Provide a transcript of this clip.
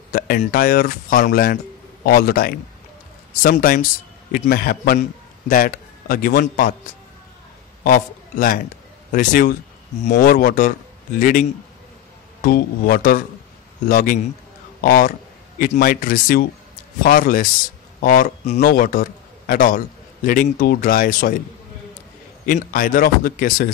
the entire farmland all the time. Sometimes it may happen that a given path of land receives more water, leading to water logging, or it might receive far less or no water at all, leading to dry soil. In either of the cases,